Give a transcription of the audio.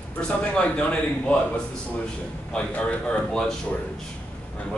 For something like donating blood, what's the solution? Like, or a blood shortage? I mean,